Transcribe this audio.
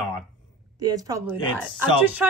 Not. Yeah, it's probably not. I'm just trying.